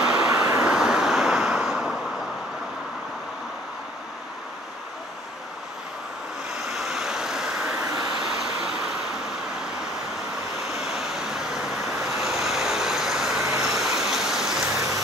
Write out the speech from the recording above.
(no speech)